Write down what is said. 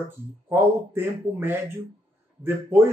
Aqui, qual o tempo médio depois